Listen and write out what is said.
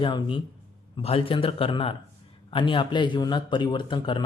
अंमलबजावणी भालचंद्र करणार आणि आपल्या जीवनात परिवर्तन करणार.